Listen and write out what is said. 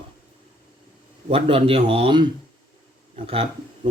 วัดดอนยายหอม นะครับ